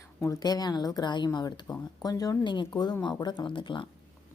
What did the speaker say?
உங்களுக்கு தேவையான அளவுக்கு ராகி மாவு எடுத்துக்கோங்க. கொஞ்சோண்டு நீங்கள் கோதுமை மாவு கூட கலந்துக்கலாம்.